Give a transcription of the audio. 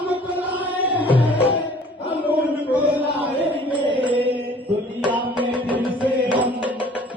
को लाए हैं, हम उनको लाएंगे दुनिया में फिर से हम।